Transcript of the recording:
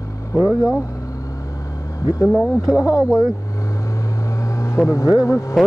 Well, y'all, getting on to the highway for the very first.